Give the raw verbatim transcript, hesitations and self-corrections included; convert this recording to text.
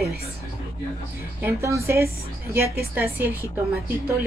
Entonces, ya que está así el jitomatito,